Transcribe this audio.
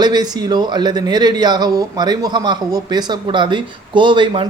தொலைபேசியிலோ அல்லது நேரடியாகவோ மறைமுகமாகவோ பேசக்கூடாது. கோவை.